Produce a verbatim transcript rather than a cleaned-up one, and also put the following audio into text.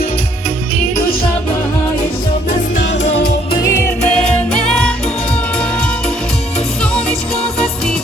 І душа благає, щоб настало мирне небо. Сонечко засвітить.